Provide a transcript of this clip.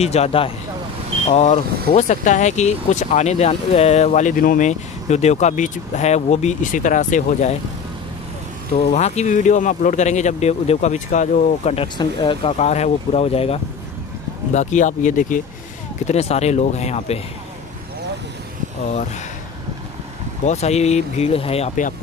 ज़्यादा है। और हो सकता है कि कुछ आने वाले दिनों में जो देवका बीच है वो भी इसी तरह से हो जाए। तो वहाँ की भी वीडियो हम अपलोड करेंगे जब देवका बीच का जो कंस्ट्रक्शन का कार्य है वो पूरा हो जाएगा। बाकी आप ये देखिए कितने सारे लोग हैं यहाँ पे और बहुत सारी भीड़ है यहाँ पे आपको।